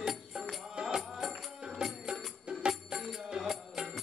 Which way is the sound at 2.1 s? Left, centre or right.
Right.